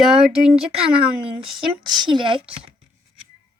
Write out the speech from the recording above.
Dördüncü kanal minişim Çilek.